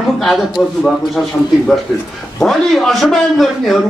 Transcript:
आज खोज्नु भएको छ समथिङ बस्ने। भोलि असमान गर्नेहरू।